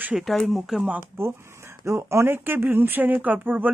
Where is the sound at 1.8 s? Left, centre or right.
Right.